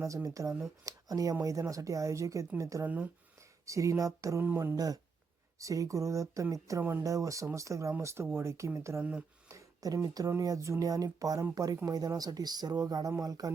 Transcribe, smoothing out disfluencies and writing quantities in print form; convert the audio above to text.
मित्रांनो. आणि या मैदानासाठी आयोजक आहेत मित्रांनो, श्रीनाथ तरुण मंडळ, श्री गुरुदत्त मित्र मंडळ व समस्त ग्रामस्थ वडकी मित्रांनो. तर मित्रांनो, या जुन्या आणि पारंपरिक मैदानासाठी सर्व गाडा मालकांनी.